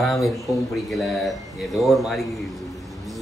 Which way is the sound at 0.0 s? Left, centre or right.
Centre.